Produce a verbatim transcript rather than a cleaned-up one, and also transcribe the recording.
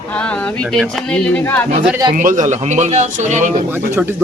हाँ, अभी टेंशन नहीं लेने का, अभी घर जाके हंबल झालं, हंबल. पीने का और सो जाने का. माझी छोटी.